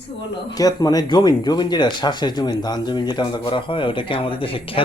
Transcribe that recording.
বলো। ক্ষেত মানে জমিন, জমিন যেটা শ্বাসের জমিন, ধান জমিন যেটা আমাদের করা হয়, ওটাকে আমাদের দেশে ক্ষেত।